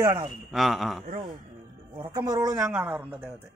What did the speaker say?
കാണാറുണ്ട്. ഒരു ഉറക്കം വരുവോളം ഞാൻ കാണാറുണ്ട് അദ്ദേഹത്തെ.